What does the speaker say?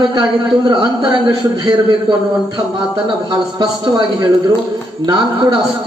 ಬೇಕಾಗಿತ್ತು ಅಂದ್ರೆ ಅಂತರಂಗ ಶುದ್ಧ ಇರಬೇಕು ಅನ್ನುವಂಥ ಮಾತನ್ನ ಬಹಳ ಸ್ಪಷ್ಟವಾಗಿ ಹೇಳಿದ್ರು. ನಾನು ಕೂಡ ಅಷ್ಟೇ.